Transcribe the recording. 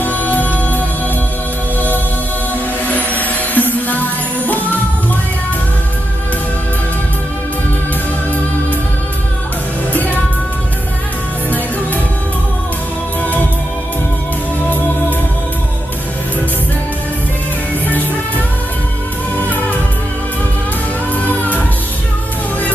Знай, любов моя, я тебе знайду. Серед тисяч.